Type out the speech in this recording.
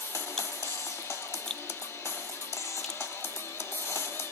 (no speech)